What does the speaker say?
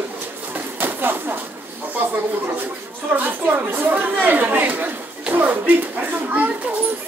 Опасно глубже. В сторону, в сторону, в сторону. В сторону, бить, Артем, бить.